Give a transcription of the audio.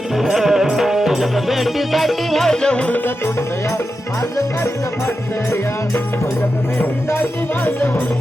तुझ्या भेटीसाठी माझं उरक तुटया, माझं काळीज फाटया. तुझ्या भेटीसाठी माझं.